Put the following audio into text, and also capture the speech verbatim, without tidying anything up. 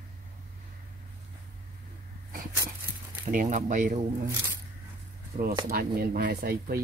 រៀងដប់បីរូបហ្នឹង ព្រោះស្ដេចមានមហេសីពីរ។